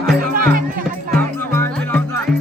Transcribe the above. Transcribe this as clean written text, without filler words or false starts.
लावजा bye बी लावजा.